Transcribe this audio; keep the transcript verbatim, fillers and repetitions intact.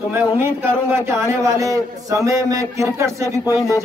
तो मैं उम्मीद करूंगा कि आने वाले समय में क्रिकेट से भी कोई।